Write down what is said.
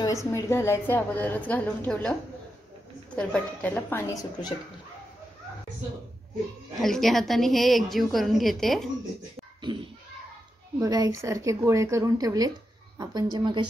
वेळेस मीठ घालायचे, अगोदरच घालून ठेवलं तर बटाट्याला पाणी सुटू शकेल. हलक्या हाताने हे एकजीव करून घेते. बघा, एकसारखे गोळे करून ठेवलेत. आपण जे मग.